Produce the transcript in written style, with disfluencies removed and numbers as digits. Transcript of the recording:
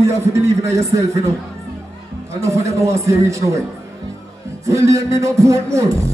You have to believe in yourself, you know. Enough of them don't want to see you reach nowhere. Well, they me no Portmore.